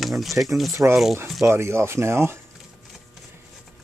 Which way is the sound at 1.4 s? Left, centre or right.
Right.